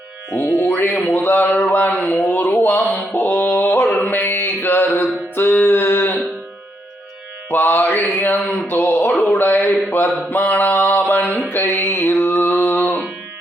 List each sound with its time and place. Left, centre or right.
0.5 s mantra: left
1.7 s a sound: left
2.4 s mantra: left
7.5 s mantra: left
8.1 s speech: left
9.1 s a sound: left
10.2 s mantra: left